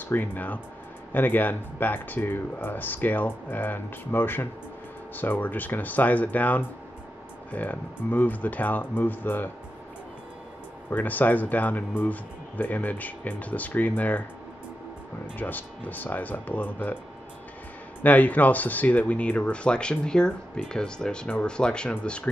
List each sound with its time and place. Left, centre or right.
0.0 s speech: left
10.9 s speech: left
15.3 s speech: left
18.0 s speech: left